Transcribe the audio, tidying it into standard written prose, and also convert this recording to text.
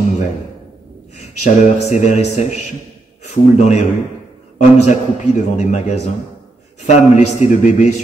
Nouvelles. Chaleur sévère et sèche, foule dans les rues, hommes accroupis devant des magasins, femmes lestées de bébés.